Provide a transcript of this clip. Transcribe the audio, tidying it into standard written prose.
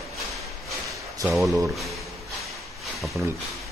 चावल और अपना।